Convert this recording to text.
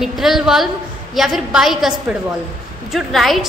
Mitral valve या फिर bicuspid valve. जो राइट